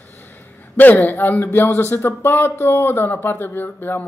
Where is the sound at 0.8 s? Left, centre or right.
Left.